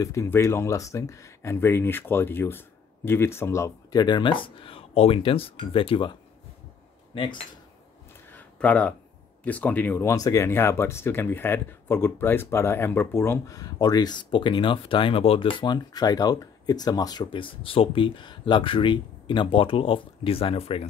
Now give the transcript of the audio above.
Lifting, very long lasting, and very niche quality use. Give it some love. Terre d'Hermes Eau Intense Vetiver. Next, Prada, discontinued once again, yeah, but still can be had for good price. Prada Amber Pour Homme, already spoken enough time about this one. Try it out. It's a masterpiece. Soapy, luxury in a bottle of designer fragrance.